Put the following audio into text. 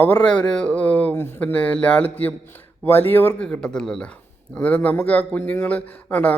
അവരുടെ ഒരു പിന്നെ ലാളിത്യം വലിയവർക്ക് കിട്ടത്തില്ലല്ലോ. അന്നേരം നമുക്ക് ആ കുഞ്ഞുങ്ങൾ ആണ്ടാ.